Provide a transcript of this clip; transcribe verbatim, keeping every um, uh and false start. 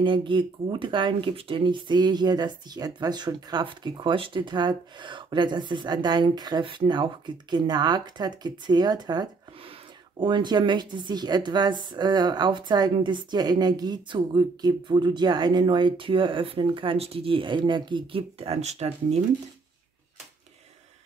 Energie gut reingibst, denn ich sehe hier, dass dich etwas schon Kraft gekostet hat oder dass es an deinen Kräften auch genagt hat, gezehrt hat. Und hier möchte sich etwas äh, aufzeigen, das dir Energie zugibt, wo du dir eine neue Tür öffnen kannst, die die Energie gibt, anstatt nimmt.